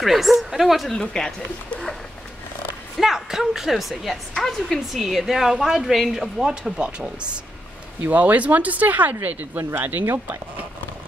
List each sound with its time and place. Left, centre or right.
0.0 s speech: centre
1.1 s a woman's voice: centre
3.0 s speech: centre
4.3 s a woman's voice: centre
4.9 s speech: centre
8.0 s speech: right